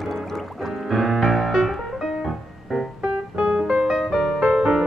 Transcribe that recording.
(no speech)